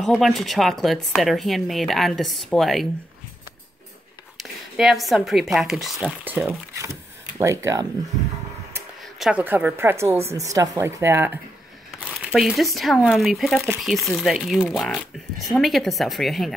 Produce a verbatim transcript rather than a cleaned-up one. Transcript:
A whole bunch of chocolates that are handmade on display. They have some prepackaged stuff too, like um, chocolate covered pretzels and stuff like that. But you just tell them, you pick up the pieces that you want. So let me get this out for you. Hang on.